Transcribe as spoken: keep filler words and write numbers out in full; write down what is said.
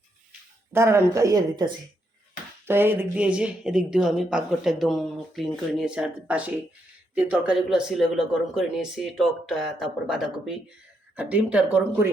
দাঁড়ান, আমি ইয়ে দিতেছি। তো এই দিক দিয়ে যে এদিক দিয়েও আমি পাকঘরটা একদম ক্লিন করে নিয়েছি। আর পাশে যে তরকারিগুলো ছিল এগুলো গরম করে নিয়েছি, টকটা, তারপর বাঁধাকপি আর ডিমটা গরম করে।